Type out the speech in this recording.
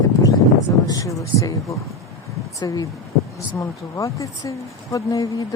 Тепер залишилося його це відео змонтувати, це в одне відео.